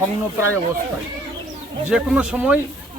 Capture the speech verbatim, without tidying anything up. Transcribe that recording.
ভগ্নপ্রায় অবস্থায়, যে কোনো সময়।